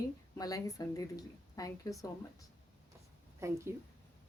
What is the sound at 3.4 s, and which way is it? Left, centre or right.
Speech, centre.